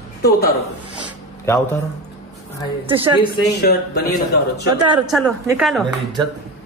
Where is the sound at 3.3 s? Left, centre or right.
Left.